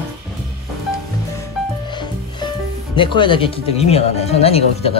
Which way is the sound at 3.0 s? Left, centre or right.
Centre.